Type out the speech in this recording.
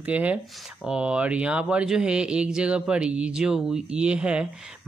है। और यहाँ पर जो है एक जगह पर ये जो ये है।